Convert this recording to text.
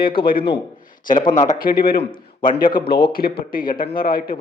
വരുന്നു. ചിലപ്പോൾ നടക്കേണ്ടി വരും. വണ്ടിയൊക്കെ ബ്ലോക്കിൽ പെട്ട് ഇടങ്ങറായിട്ട്.